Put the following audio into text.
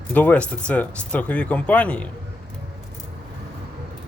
Довести це страховій компанії.